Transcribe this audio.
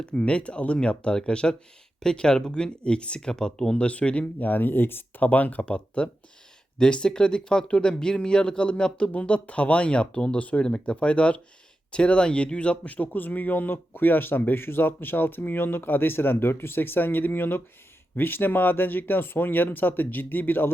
Net alım yaptı arkadaşlar. Peker bugün eksi kapattı. Onu da söyleyeyim. Yani eksi taban kapattı. Destek Kredi Faktör'den 1 milyarlık alım yaptı. Bunu da tavan yaptı. Onu da söylemekte fayda var. Tera'dan 769 milyonluk, Kuyaş'tan 566 milyonluk, Adese'den 487 milyonluk, Vişne Madencilik'ten son yarım saatte ciddi bir alım.